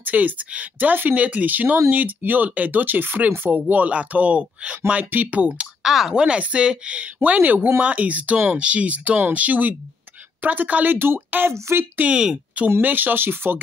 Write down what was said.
Taste. Definitely, she no need Yul Edochie frame for wall at all. My people, when I say when a woman is done, she is done. She will practically do everything to make sure she forgets.